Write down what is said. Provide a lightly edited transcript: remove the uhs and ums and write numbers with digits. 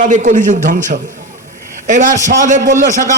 কলিযুগ ধ্বংস হবে। এবার সহদেব বলল, সখা।